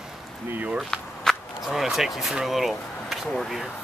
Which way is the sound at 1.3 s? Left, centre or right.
Centre.